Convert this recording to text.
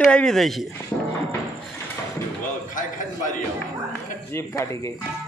આવી જાય છે. ખાઈ ખાઈને મારી આવો. જીભ કાઢી ગઈ.